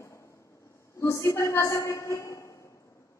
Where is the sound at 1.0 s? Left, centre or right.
Left.